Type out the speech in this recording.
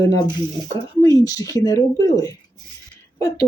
Булка. Ми інших і не робили. Батон.